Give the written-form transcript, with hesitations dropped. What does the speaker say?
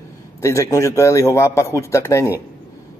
Teď řeknu, že to je lihová pachuť, tak není.